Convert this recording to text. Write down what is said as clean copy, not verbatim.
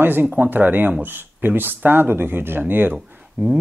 Nós encontraremos, pelo estado do Rio de Janeiro,